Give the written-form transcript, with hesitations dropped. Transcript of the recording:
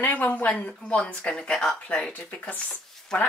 I know when one's going to get uploaded because, well,